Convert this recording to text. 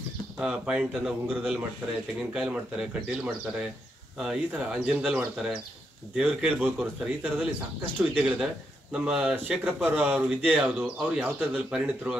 ಪಾಯಿಂಟನ್ನು ಉಂಗುರದಲ್ಲಿ ಮಾಡ್ತಾರೆ, ತೆಂಗಿನಕಾಯಲ್ಲಿ ಮಾಡ್ತಾರೆ, ಕಡ್ಡಿಯಲ್ಲಿ ಮಾಡ್ತಾರೆ, ಈ ಥರ ಅಂಜನದಲ್ಲಿ ಮಾಡ್ತಾರೆ, ದೇವ್ರ ಕೇಳಿ ಬೋರ್ಕೋರಿಸ್ತಾರೆ. ಈ ಥರದಲ್ಲಿ ಸಾಕಷ್ಟು ವಿದ್ಯೆಗಳಿದ್ದಾವೆ. ನಮ್ಮ ಶೇಖರಪ್ಪ ಅವ್ರ ವಿದ್ಯೆ ಯಾವುದು, ಅವ್ರು ಯಾವ ಥರದಲ್ಲಿ ಪರಿಣಿತರು.